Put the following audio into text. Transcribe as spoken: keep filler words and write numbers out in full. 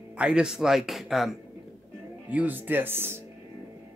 I just like um, use this.